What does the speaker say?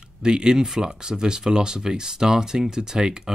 The influx of this philosophy starting to take